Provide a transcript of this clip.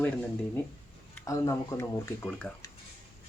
വരുന്നുണ്ട്. ഇനി അത് നമുക്കൊന്ന് മുറുക്കി കൊടുക്കാം.